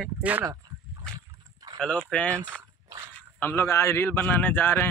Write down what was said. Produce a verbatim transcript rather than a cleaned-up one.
ये ना। Hello friends, हम लोग आज रील बनाने जा रहे हैं।